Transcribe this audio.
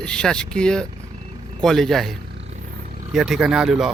शासकीय कॉलेज आहे, या ठिकाणी आलेलो आहोत.